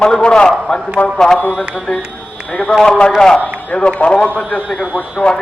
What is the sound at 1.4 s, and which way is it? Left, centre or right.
A man's voice, left.